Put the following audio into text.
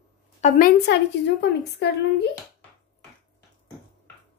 अब मैं इन सारी चीज़ों को मिक्स कर लूँगी।